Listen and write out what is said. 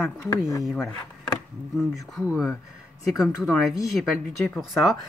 Un coup et voilà. Donc du coup, c'est comme tout dans la vie, j'ai pas le budget pour ça.